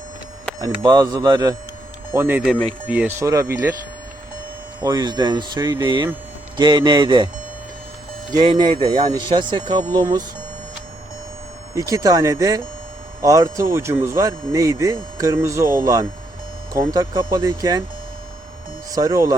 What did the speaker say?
Hani bazıları o ne demek diye sorabilir. O yüzden söyleyeyim. GND. GND yani şase kablomuz. İki tane de artı ucumuz var. Neydi? Kırmızı olan kontak kapalı iken sarı olan